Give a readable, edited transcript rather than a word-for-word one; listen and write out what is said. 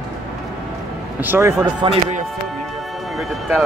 I'm sorry for the funny way of filming. We're filming with the